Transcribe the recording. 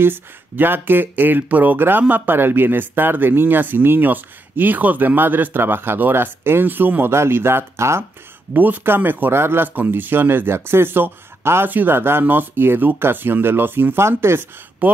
Ya que el programa para el bienestar de niñas y niños, hijos de madres trabajadoras en su modalidad A, busca mejorar las condiciones de acceso a ciudadanos y educación de los infantes.